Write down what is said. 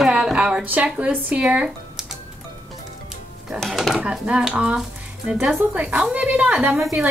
We have our checklist here. Go ahead and cut that off. And it does look like, oh, maybe not. That might be